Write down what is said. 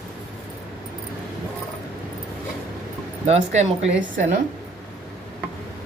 దోసకాయ ముక్కలు వేసాను.